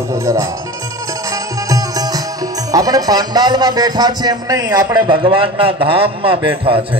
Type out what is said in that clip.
જરા. આપણે પાંડાલમાં બેઠા છે એમ નહીં, આપણે ભગવાનના ધામમાં બેઠા છે.